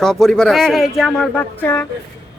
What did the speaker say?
হ্যাঁ, সপরিবারে আসছেন? এই যে আমার বাচ্চা।